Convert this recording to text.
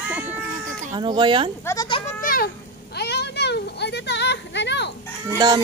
Ano ba yan? Natatakot na. Ayaw na. Ay, dito ah. Nano? Ang dami.